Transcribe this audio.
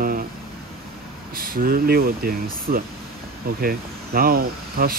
16.4，OK，然后它。